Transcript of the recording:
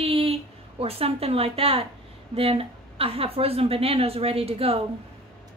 Or something like that, then I have frozen bananas ready to go.